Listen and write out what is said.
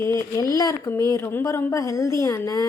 எல்லாருக்குமே ரொம்ப ரொம்ப ஹெல்த்தியான